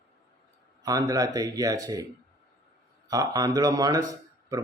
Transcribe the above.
આંધળા થઈ ગયા છે. આ આંધળો માણસ.